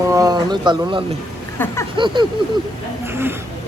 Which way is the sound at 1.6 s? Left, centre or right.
Centre.